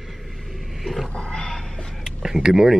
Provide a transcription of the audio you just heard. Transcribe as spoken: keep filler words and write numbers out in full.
Good morning.